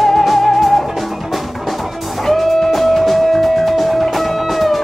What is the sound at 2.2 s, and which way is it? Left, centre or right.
Music, centre.